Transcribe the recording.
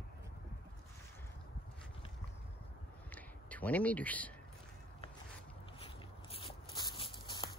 20 meters.